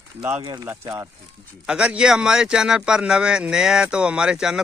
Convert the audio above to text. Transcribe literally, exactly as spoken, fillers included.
लागर लाचार थे। अगर ये हमारे चैनल पर नवे नया है तो हमारे चैनल।